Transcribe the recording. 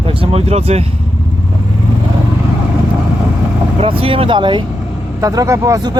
Także moi drodzy, pracujemy dalej. Ta droga była zupełnie